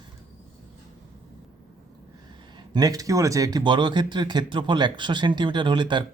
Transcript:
next কি বলেছে, একটি বর্গক্ষেত্রের ক্ষেত্রফল 100 সেন্টিমিটার হলে তার